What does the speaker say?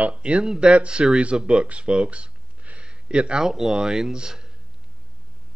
In that series of books, folks, it outlines